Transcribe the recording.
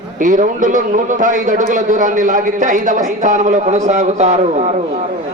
ఈ రౌండ్లో 105 అడుగుల దూరాన్ని లాగితే 5వ స్థానంలో కొనసాగుతారు.